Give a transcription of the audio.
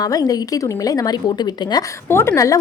இந்த இட்லி துணி மேலே இந்த மாதிரி போட்டு விட்டுருங்க. போட்டு நல்லா